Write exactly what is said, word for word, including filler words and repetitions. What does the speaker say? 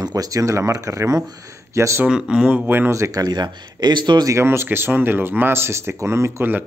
En cuestión de la marca Remo, ya son muy buenos de calidad. Estos, digamos que son de los más este, económicos. La